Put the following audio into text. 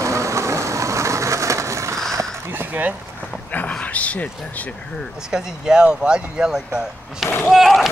You good? Ah, shit, that shit hurt. It's because he yelled. Why'd you yell like that?